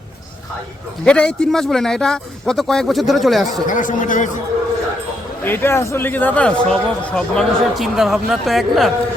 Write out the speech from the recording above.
এটা এই 3 মাস বলে না, এটা গত কয়েক বছর ধরে চলে আসছে। এটা আসলে কি দাদা, সব সব মানুষের চিন্তা ভাবনা তো এক না।